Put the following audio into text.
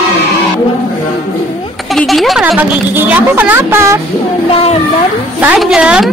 Giginya kenapa? Gigi aku kenapa? Tajam.